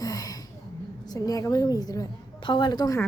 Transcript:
สัญญาณก็ไม่มีด้วย เพราะว่าเราต้องหา